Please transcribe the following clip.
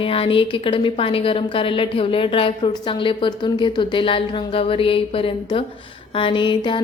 आणि एकीकडे मी पाणी गरम करायला ठेवले. ड्रायफ्रूट्स चांगले परतून घेत होते लाल रंगावर येईपर्यंत. आणि त्या.